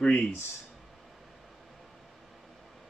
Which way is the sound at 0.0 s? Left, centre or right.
Left.